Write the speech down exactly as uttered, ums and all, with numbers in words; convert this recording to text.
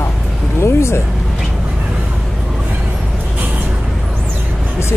You'd lose it. You see.